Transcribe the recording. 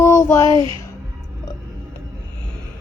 Bye.